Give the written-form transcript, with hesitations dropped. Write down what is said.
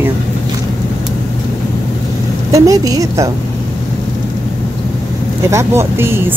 That may be it though. If I bought these,